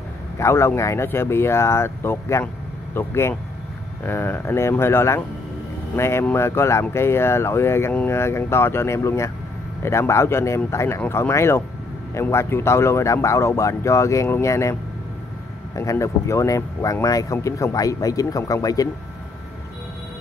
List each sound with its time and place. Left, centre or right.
0.4 s a man's voice: left